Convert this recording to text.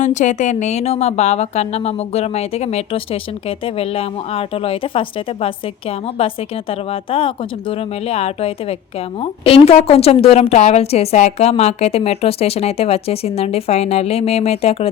నుంచి అయితే నేను, మా బావ, కన్న, మా ముగ్గురం అయితే మెట్రో స్టేషన్కి అయితే వెళ్ళాము. ఆటోలో అయితే ఫస్ట్ అయితే బస్ ఎక్కాము. బస్ ఎక్కిన తర్వాత కొంచెం దూరం వెళ్ళి ఆటో అయితే ఎక్కాము. ఇంకా కొంచెం దూరం ట్రావెల్ చేశాక మాకైతే మెట్రో స్టేషన్ అయితే వచ్చేసిందండి. ఫైనల్లీ మేమైతే అక్కడ.